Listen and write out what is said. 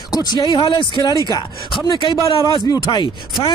कुछ यही हाल है इस खिलाड़ी का। हमने कई बार आवाज भी उठाई। फैन।